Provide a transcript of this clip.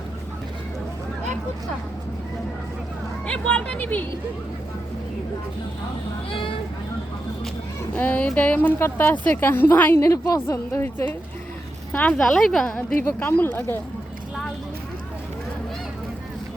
এই বলটা নিবি? এইটা এমন করতে আছে, মাইনের পছন্দ হয়েছে। আর জ্বালাইবা দিব কামড় লাগে। লাল।